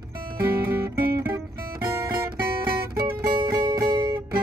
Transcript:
(no speech)